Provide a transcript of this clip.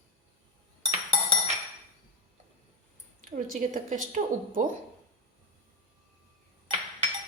ರುಚಿಗೆ ತಕ್ಕಷ್ಟು ಉಪ್ಪು.